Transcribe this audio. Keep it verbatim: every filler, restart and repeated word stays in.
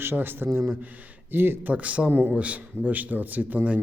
Шестернями. І так само ось, бачите, оцей тоненький.